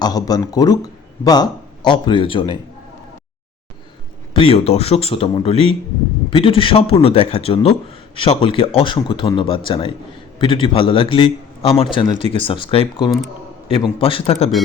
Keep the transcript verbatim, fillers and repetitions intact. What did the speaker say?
আহ্বান করুক বা অপ্রয়োজনে। প্রিয় দর্শক শ্রোতামণ্ডলী, ভিডিওটি সম্পূর্ণ দেখার জন্য সকলকে অসংখ্য ধন্যবাদ জানাই। ভিডিওটি ভালো লাগলে আমার চ্যানেলটিকে সাবস্ক্রাইব করুন এবং পাশে থাকা বেল।